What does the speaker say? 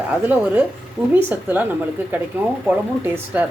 அதில் ஒரு உமி சத்துலாம் நம்மளுக்கு கிடைக்கும். குழம்பும் டேஸ்ட்டாக.